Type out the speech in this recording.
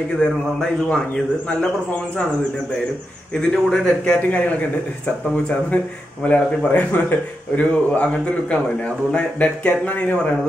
തരുന്നതുകൊണ്ടാണ് ഇത് വാങ്ങിയത്. നല്ല പെർഫോമൻസ് ആണ് ഇതിന്റെ. എന്തായാലും ഇതിന്റെ കൂടെ ഡെഡ് കാറ്റും കാര്യങ്ങളൊക്കെ ഉണ്ട്. ചത്ത പൂച്ചാന്ന് മലയാളത്തിൽ പറയാൻ ഒരു അങ്ങനത്തെ ലുക്കാണല്ലോ പിന്നെ. അതുകൊണ്ട് ഡെഡ് കാറ്റിനാണ് ഇതിനെ പറയുന്നത്.